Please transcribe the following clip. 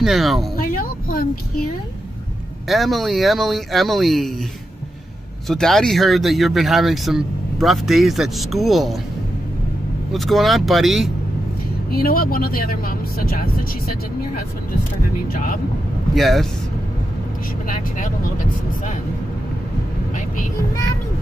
Now. Hello, Pumpkin. Emily, Emily, Emily. So Daddy heard that you've been having some rough days at school. What's going on, buddy? You know what one of the other moms suggested? She said, didn't your husband just start a new job? Yes. She's been acting out a little bit since then. Might be.